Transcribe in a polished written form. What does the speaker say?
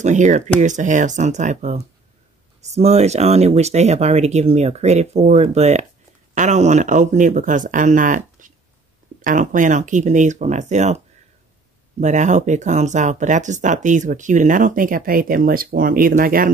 This one here appears to have some type of smudge on it, which they have already given me a credit for it, but I don't want to open it because I don't plan on keeping these for myself, but I hope it comes off. But I just thought these were cute, and I don't think I paid that much for them either. I got them.